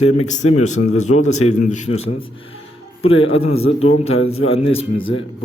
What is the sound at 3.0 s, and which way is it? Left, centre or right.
Speech, left.